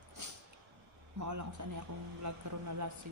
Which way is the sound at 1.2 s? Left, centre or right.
Right.